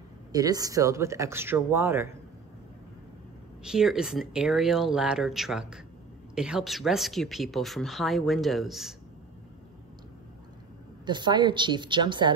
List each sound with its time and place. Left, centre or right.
0.3 s speech: centre
3.6 s speech: centre
11.1 s speech: centre